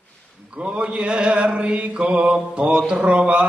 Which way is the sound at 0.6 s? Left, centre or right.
Right.